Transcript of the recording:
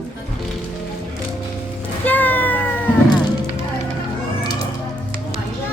야!